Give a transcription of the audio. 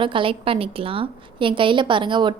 Collect பண்ணிக்கலாம். என் கையில் பாருங்கள்.